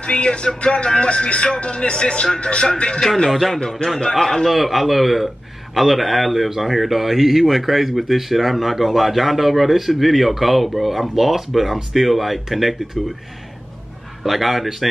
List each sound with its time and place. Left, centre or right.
0.0 s speech: left
3.3 s a man's voice: centre
4.5 s speech: centre
14.2 s speech: centre